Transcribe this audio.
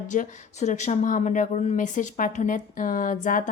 राज्य सुरक्षा महामंडळाकडून मेसेज पाठवण्यात जात.